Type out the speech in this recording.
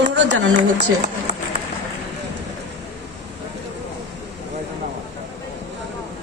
অনুরোধ জানানো হচ্ছে।